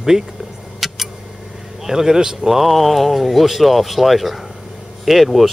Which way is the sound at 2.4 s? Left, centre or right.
Centre.